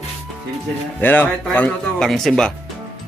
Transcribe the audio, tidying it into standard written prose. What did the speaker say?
Yan o, pang simba.